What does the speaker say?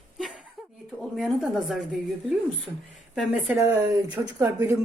Niyeti olmayanı da nazar değiyor, biliyor musun? Ben mesela çocuklar böyle.